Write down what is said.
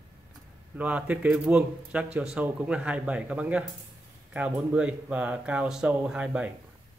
Loa thiết kế vuông, jack chiều sâu cũng là 27 các bác nhé. Cao 40 và cao sâu 27.